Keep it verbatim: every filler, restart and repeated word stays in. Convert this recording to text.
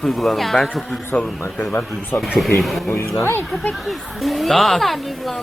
Duygulandım. Ya. Ben çok duygusalım arkadaşlar. Ben duygusal bir köpeğim. O yüzden. Hayır, köpek değilsin. Niye Daha- bu kadar duygulandın?